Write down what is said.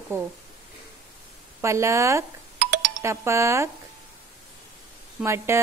को। पलक, टपक, मटर।